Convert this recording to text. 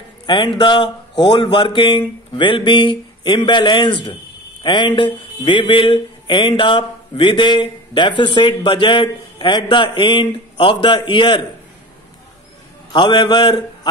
And the whole working will be imbalanced and we will end up with a deficit budget at the end of the year. However,